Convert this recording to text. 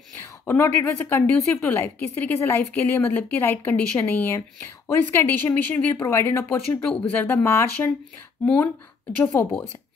और not it was conducive to life, किस तरीके से लाइफ के लिए मतलब कि राइट कंडीशन नहीं है। और इसका addition mission will provide an opportunity to observe the Martian moon जो फोबोस है।